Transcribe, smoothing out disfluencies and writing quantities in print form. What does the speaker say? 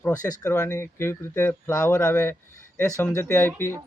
Process કરવાની, કેવી રીતે ફ્લાવર આવે એ સમજૂતી આપી.